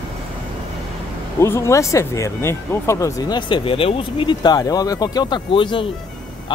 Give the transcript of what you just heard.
Uso não é severo, né? Como eu falo pra vocês, não é severo, é uso militar, é qualquer outra coisa.